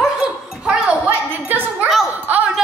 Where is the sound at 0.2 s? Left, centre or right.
Centre.